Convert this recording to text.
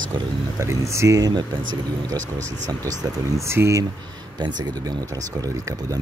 Trascorrere il Natale insieme, pensa che dobbiamo trascorrere il Santo Stefano insieme, pensa che dobbiamo trascorrere il Capodanno.